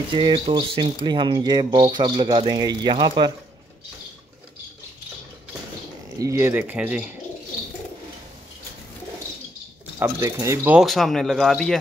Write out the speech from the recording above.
नीचे तो सिंपली हम ये बॉक्स अब लगा देंगे यहाँ पर। ये देखें जी, अब देखें जी बॉक्स हमने लगा दिया।